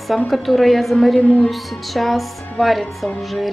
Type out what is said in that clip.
Которое я замариную сейчас. Варится уже.